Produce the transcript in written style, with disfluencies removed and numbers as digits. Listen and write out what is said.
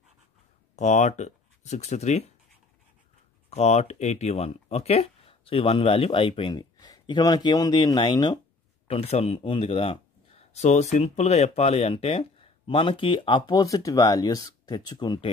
Cot 63, cot 81. Okay, so ఈ one value అయిపోయింది. ఇక్కడ మనకి ఏముంది? 9 27 ఉంది కదా. సో సింపుల్గా చెప్పాలి అంటే మనకి అపోజిట్ వాల్యూస్ తెచ్చుకుంటే.